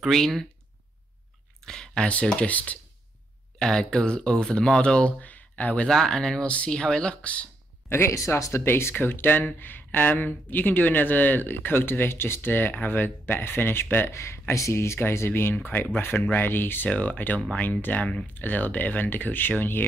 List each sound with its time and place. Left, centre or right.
0.1 s speech: centre
1.7 s a sound: centre
2.3 s speech: left
3.5 s speech: centre
5.3 s a sound: left
5.9 s speech: centre
6.4 s speech: left
7.9 s speech: left
8.6 s speech: left
8.9 s speech: left
14.1 s speech: left
16.9 s speech: left
18.2 s speech: left